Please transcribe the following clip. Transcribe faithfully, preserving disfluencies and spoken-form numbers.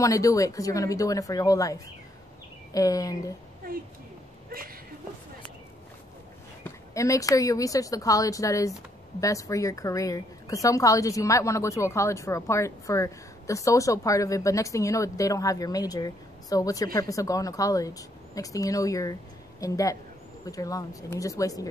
Want to do it because you're going to be doing it for your whole life. And and make sure you research the college that is best for your career, because some colleges, you might want to go to a college for a part for the social part of it, but next thing you know, they don't have your major. So what's your purpose of going to college? Next thing you know, you're in debt with your loans and you just wasted your